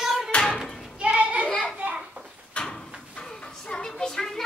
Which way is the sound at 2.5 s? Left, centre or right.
Left.